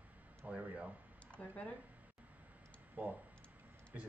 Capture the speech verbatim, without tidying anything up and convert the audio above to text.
Oh, there we go. Is that better? Well, is it?